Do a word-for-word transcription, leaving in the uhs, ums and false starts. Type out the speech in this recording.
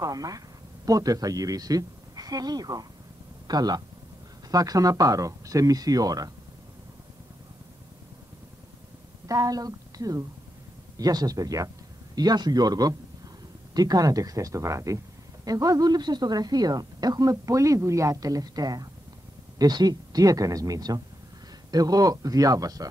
Κόμμα. Πότε θα γυρίσει; Σε λίγο. Καλά. Θα ξαναπάρω σε μισή ώρα. Dialogue two. Γεια σας, παιδιά. Γεια σου, Γιώργο. Τι κάνατε χθες το βράδυ; Εγώ δούλεψα στο γραφείο. Έχουμε πολλή δουλειά τελευταία. Εσύ τι έκανες, Μίτσο; Εγώ διάβασα.